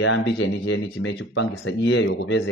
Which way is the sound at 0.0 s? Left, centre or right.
Left.